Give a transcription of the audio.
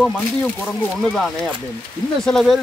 மந்தியும் குரங்கும் ஒண்ணுதானே அப்படின்னு. இன்னும் சில பேர்.